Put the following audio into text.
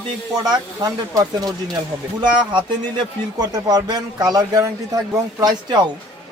Product 100% original হবে। এগুলা হাতে নিলে ফিল করতে পারবেন, কালার গ্যারান্টি থাকবে এবং প্রাইসটাও।